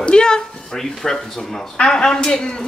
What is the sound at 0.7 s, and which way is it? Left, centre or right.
Speech, centre.